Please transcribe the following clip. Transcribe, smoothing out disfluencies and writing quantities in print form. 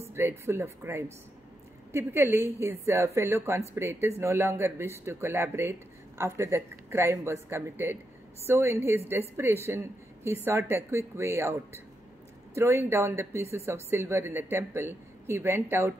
Dreadful of crimes. Typically, his fellow conspirators no longer wished to collaborate after the crime was committed. So, in his desperation, he sought a quick way out. Throwing down the pieces of silver in the temple, he went out.